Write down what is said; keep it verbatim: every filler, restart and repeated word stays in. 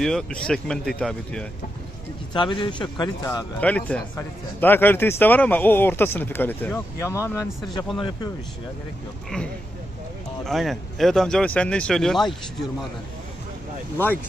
Üst segmente hitap ediyor. Hitap ediyor çok kalite abi. Kalite. Kalite. Daha kalitesi de var ama o orta sınıfı kalite. Yok, Yamaha mühendisleri Japonlar yapıyor bu işi ya, gerek yok. Aynen. Evet amca, sen ne söylüyorsun? Like diyorum abi. Like.